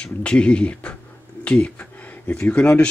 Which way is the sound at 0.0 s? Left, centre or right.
Centre.